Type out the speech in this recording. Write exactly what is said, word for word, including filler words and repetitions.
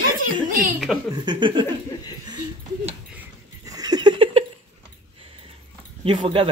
Sini. You forgot.